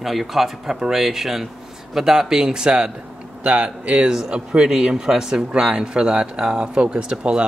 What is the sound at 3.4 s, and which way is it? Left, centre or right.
Speech, right.